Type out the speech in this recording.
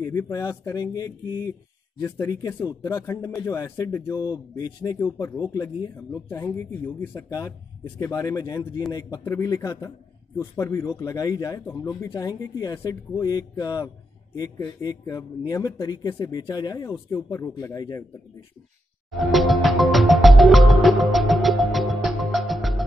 ये भी प्रयास करेंगे कि जिस तरीके से उत्तराखंड में जो एसिड जो बेचने के ऊपर रोक लगी है, हम लोग चाहेंगे कि योगी सरकार, इसके बारे में जयंत जी ने एक पत्र भी लिखा था कि उस पर भी रोक लगाई जाए। तो हम लोग भी चाहेंगे कि एसिड को एक नियमित तरीके से बेचा जाए या उसके ऊपर रोक लगाई जाए उत्तर प्रदेश में।